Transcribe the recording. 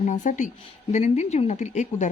दैनंदिन जीवनातील एक उदाहरण.